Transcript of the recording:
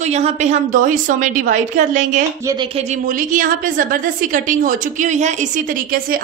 तो यहाँ पे हम दो हिस्सों में डिवाइड कर लेंगे। ये देखें जी, मूली की यहाँ पे जबरदस्ती कटिंग हो चुकी हुई है। इसी तरीके से।